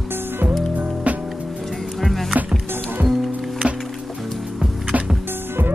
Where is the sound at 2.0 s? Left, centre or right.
Centre.